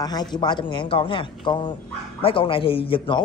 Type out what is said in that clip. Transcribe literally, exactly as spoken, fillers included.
Hai triệu ba trăm ngàn con ha. Con mấy con này thì giật nổ.